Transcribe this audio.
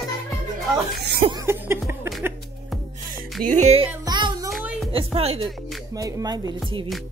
Oh. Do you hear it? That loud noise? It's probably the, it might be the TV.